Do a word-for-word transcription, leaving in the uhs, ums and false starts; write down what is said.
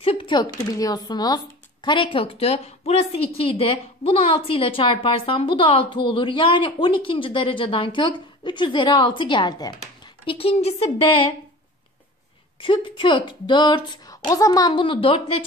Küp köktü biliyorsunuz. Kare köktü. Burası iki idi. Bunu altı ile çarparsam bu da altı olur. Yani on ikinci dereceden kök üç üzeri altı geldi. İkincisi B. Küp kök dört. O zaman bunu dört ile